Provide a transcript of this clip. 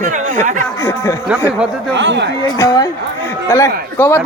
Na koi photo to bisi ei bhai. Tale, kobat.